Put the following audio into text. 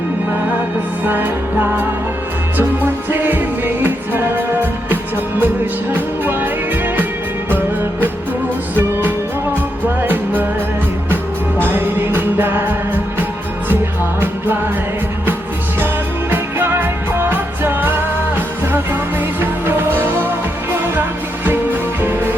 มาแต่แสงดาวจนวันที่มีเธอ จับมือฉันไว้ เปิดประตูสู่โลกใบใหม่ ไปดินแดน ที่ห่างไกล ที่ฉันไม่เคยพบเจอ เธอทำให้ฉันรู้ ว่ารักจริงๆมันคือ